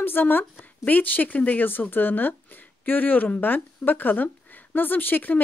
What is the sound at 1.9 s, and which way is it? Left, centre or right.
Speech, left.